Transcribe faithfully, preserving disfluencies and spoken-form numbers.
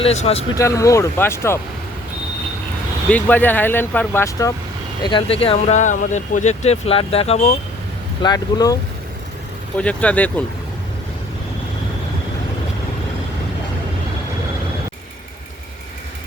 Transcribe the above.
Hospital মোড় bus stop, Big Bazaar Highland Park bus stop. এখান থেকে আমরা আমাদের প্রজেক্টে ফ্ল্যাট দেখাবো। ফ্ল্যাটগুলো, প্রজেক্টটা দেখুন।